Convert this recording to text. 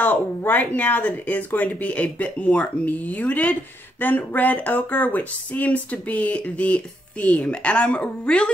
Right now that it is going to be a bit more muted than Red Ochre, which seems to be the theme. And I'm really